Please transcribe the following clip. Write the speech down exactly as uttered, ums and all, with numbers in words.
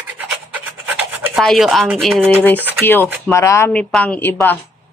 Tayo ang i-rescue. Marami pang iba.